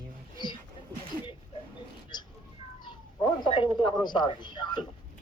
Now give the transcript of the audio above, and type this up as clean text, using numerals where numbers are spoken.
Oh, sa kanila ako ng sabi.